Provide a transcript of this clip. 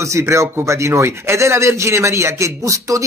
Si preoccupa di noi ed è la Vergine Maria che custodisce.